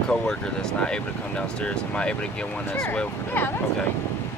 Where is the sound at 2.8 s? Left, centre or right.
Left.